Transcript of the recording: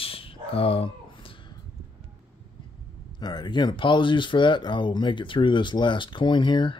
All right, again, apologies for that. I will make it through this last coin here.